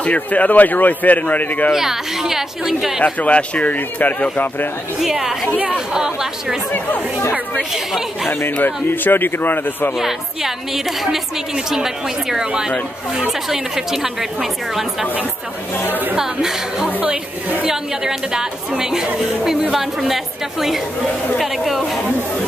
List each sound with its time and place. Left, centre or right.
0.0 s speech: left
1.7 s a woman's voice: centre
3.0 s speech: left
5.0 s a woman's voice: centre
7.7 s a woman's voice: centre
8.3 s a man's voice: left
9.9 s a woman's voice: centre
15.9 s a woman's voice: right
16.2 s a woman's voice: centre